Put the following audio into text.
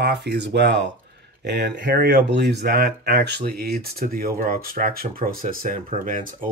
Coffee as well. And Hario believes that actually aids to the overall extraction process and prevents